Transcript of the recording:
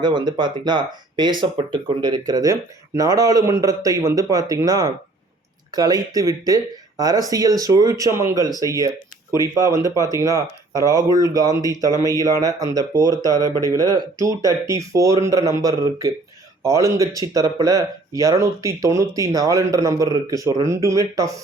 வந்து பார்த்தீங்கன்னா பேசப்பட்டு கொண்டிருக்கிறது. நாடாளுமன்றத்தை வந்து பார்த்தீங்கன்னா கலைத்து விட்டு அரசியல் சூழ்ச்சமங்கள் செய்ய, குறிப்பாக வந்து பார்த்தீங்கன்னா ராகுல் காந்தி தலைமையிலான அந்த போர் தரப்படைவில் 234ன்ற நம்பர் இருக்குது. ஆளுங்கட்சி தரப்பில் 294ன்ற நம்பர் இருக்குது. ஸோ ரெண்டுமே டஃப்.